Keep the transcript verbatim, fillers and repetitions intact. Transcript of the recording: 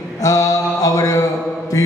Uh, our.